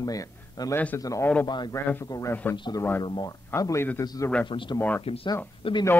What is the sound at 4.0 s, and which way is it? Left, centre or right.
Speech, left.